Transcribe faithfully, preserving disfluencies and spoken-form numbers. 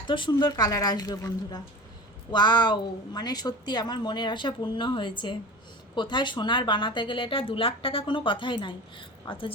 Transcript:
এত সুন্দর কালার আসবে বন্ধুরা, ওয়াও! মানে সত্যি আমার মনের আশা পূর্ণ হয়েছে। কোথায় সোনার বানাতে গেলে এটা দু লাখ টাকা কোনো কথাই নাই, অথচ।